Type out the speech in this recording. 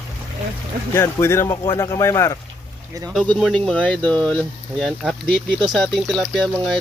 Yan, pwede na makuha ng kamay, Mar. So, good morning mga idol. Ayan, update dito sa ating tilapia mga